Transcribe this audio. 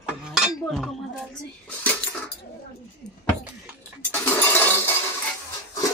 बर्कोमा दाल चाहिँ।